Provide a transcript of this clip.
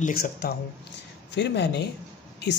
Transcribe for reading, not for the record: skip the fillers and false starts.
लिख सकता हूँ। फिर मैंने इस